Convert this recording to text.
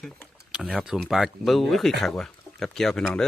อันนี้ครับสมปลาเบิ้ยคือคักว่ะกับแก้วพี่น้องเด้อ